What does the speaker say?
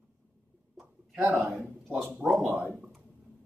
Cation plus bromide.